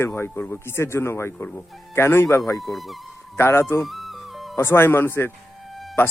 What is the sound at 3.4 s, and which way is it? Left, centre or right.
Speech, left.